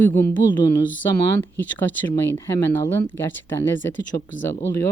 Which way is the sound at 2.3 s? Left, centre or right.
Centre.